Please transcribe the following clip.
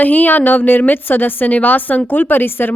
અહીં આ નવનિર્મિત સદસ્ય નિવાસ સંકુલ પરિસર.